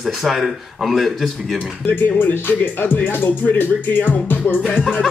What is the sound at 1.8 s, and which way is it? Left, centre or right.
Speech, left.